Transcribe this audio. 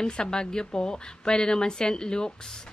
Sa Baguio po. Pwede naman St. Luke's.